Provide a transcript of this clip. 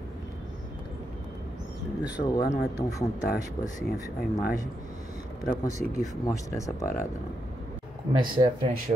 No celular não é tão fantástico assim a imagem para conseguir mostrar essa parada, não. Comecei a preencher.